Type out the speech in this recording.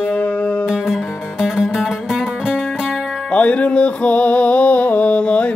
Ayrılık kolay.